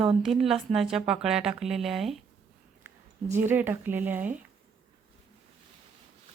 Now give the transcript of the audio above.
2-3 लसणाच्या पाकळ्या टाकलेल्या आहे, जिरे टाकलेले आहे.